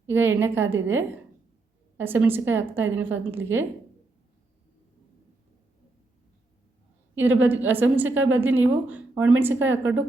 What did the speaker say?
ಈಗ ಎಣ್ಣೆ ಕಾದಿದೆ, ಹಸಿಮೆಣ್ಸಿಕಾಯಿ ಹಾಕ್ತಾಯಿದ್ದೀನಿ ಮೊದಲಿಗೆ. ಇದ್ರ ಬದಲು ಹಸಿಮೆಣ್ಸಿಕಾಯಿ ಬದಲು ನೀವು ಒಣಮೆಣ್ಸಿಕಾಯಿ ಹಾಕ್ಕೊಂಡು.